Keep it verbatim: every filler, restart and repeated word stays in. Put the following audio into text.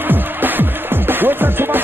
What's that to my